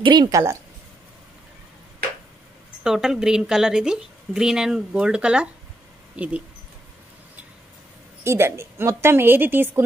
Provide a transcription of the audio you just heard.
Green colour, total green colour. ఇది green and gold colour. ఇదండి మొత్తం ఏది తీసుకున్నా.